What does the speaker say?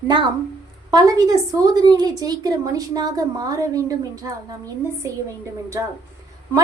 நாம் பலவித சோதனைகளை ஜெயிக்கிற மனுஷனாக மாற வேண்டும் என்றால் நாம் என்ன செய்ய வேண்டும் என்றால்,